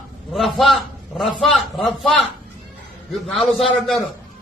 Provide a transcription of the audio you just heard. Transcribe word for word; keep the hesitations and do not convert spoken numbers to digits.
రఫా, రఫా, రఫా. మీరు నాలుగు సార్లు అన్నారు.